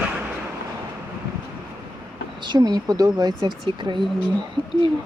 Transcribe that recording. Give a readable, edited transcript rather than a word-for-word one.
Що мені подобається в цій країні. І